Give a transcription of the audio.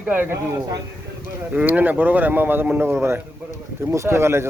काय का तू? नाही नाही, बरोबर आहे. माझं म्हणणं बरोबर आहे. ते मुसकं घालायचं.